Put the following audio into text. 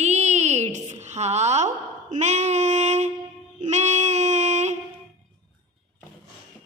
Leads how meh meh.